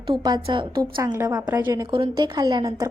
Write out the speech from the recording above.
तूप चांगलं वापरा, जेणेकरून ते खाल्ल्यानंतर.